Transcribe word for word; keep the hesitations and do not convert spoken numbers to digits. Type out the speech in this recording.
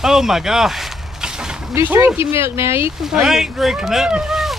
Oh my God. Just drink your milk now. You can play. I ain't drinking nothing.